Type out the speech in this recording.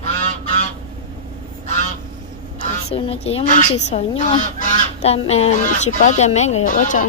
Xưa nó chỉ giống chỉ sợ nhau ta mẹ chỉ bảo cho mẹ người ở trong.